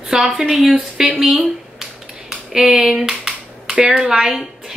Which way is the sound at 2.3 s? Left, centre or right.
Centre.